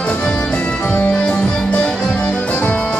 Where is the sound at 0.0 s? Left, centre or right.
Left.